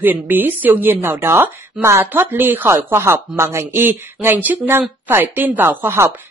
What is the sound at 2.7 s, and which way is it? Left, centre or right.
Speech, right.